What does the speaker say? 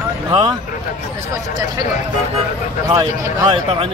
ها؟ بس خوش حلوة. هاي طبعا.